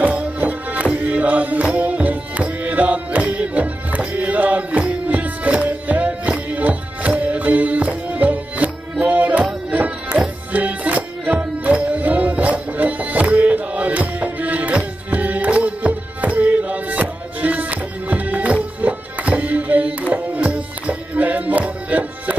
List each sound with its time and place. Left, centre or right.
0.0 s music: right